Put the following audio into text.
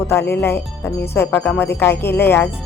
होत आलेला आहे. तर मी स्वयंपाकामध्ये काय केलं आहे आज?